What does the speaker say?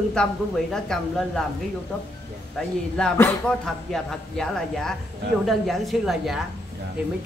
Tâm của vị đó cầm lên làm cái YouTube. Tại vì làm đây có thật và thật, giả là giả. Ví dụ đơn giản sư là giả thì mới.